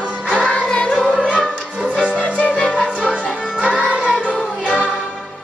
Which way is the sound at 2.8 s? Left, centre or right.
Right.